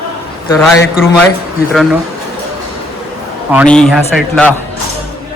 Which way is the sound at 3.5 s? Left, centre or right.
Centre.